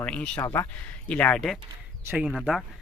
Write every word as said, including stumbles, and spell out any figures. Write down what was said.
İnşallah ileride çayını da.